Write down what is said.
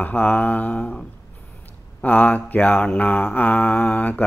อาจานา